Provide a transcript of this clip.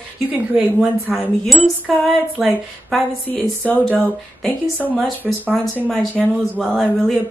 You can create one-time use cards. Like, Privasee is so dope. Thank you so much for sponsoring my channel as well. I really